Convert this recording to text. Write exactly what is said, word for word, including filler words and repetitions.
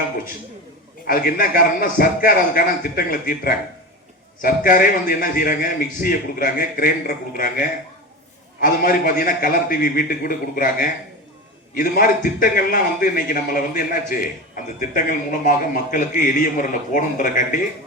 போச்சு. அதுக்கு என்ன காரணம்னா, சர்க்கார் அதுக்கான திட்டங்களை தீட்டுறாங்க. சர்க்காரே வந்து என்ன செய்யறாங்க, மிக்சியை கொடுக்குறாங்க, கிரைண்டரை கொடுக்குறாங்க. அது மாதிரி பார்த்தீங்கன்னா கலர் டிவி வீட்டுக்கு வீடு கொடுக்குறாங்க. இது மாதிரி திட்டங்கள்லாம் வந்து இன்னைக்கு நம்மளை வந்து என்னாச்சு, அந்த திட்டங்கள் மூலமாக மக்களுக்கு எளிய முறையில் போகணுன்றக்காண்டி.